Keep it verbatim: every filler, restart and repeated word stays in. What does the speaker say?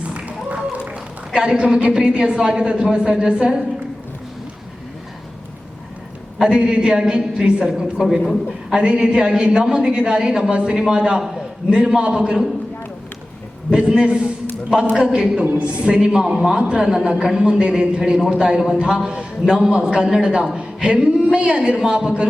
ಕಾರ್ಯಕ್ರಮಕ್ಕೆ ಪ್ರೀತಿಯ ಸ್ವಾಗತ ಧ್ರುವ ಸರ್ಜಾ ಸರ್. ಅದೇ ರೀತಿಯಾಗಿ, ಪ್ಲೀಸ್ ಸರ್, ಕೂತ್ಕೋಬೇಕು. ಅದೇ ರೀತಿಯಾಗಿ ನಮ್ಮೊಂದಿಗಿದ್ದಾರೆ ನಮ್ಮ ಸಿನಿಮಾದ ನಿರ್ಮಾಪಕರು. ಬಿಸ್ನೆಸ್ ಪಕ್ಕಕ್ಕಿಟ್ಟು ಸಿನಿಮಾ ಮಾತ್ರ ನನ್ನ ಕಣ್ಮುಂದೆ ಇದೆ ಅಂತ ಹೇಳಿ ನೋಡ್ತಾ ಇರುವಂತಹ ನಮ್ಮ ಕನ್ನಡದ ಹೆಮ್ಮೆಯ ನಿರ್ಮಾಪಕರು.